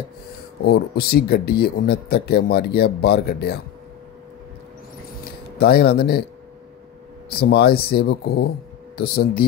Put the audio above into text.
और उसी गड्डियै उ'न्नै धक्के मारियै बाह्र कड्ढेआ। तां गै गलांदे न, समाज सेवक हो तो संदीप।